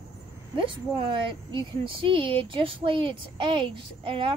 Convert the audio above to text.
This one, you can see it just laid its eggs, and